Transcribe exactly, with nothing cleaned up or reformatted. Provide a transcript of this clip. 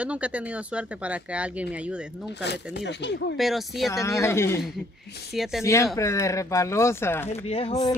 Yo nunca he tenido suerte para que alguien me ayude, nunca lo he tenido. Pero sí he tenido, sí he tenido. Siempre de resbalosa. El viejo.